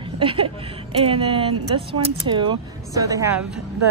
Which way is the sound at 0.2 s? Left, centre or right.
Centre.